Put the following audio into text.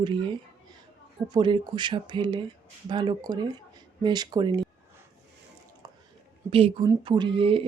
পুড়িয়ে উপরের খোসা ফেলে ভালো করে ম্যাশ করে নিই। বেগুন পুড়িয়ে।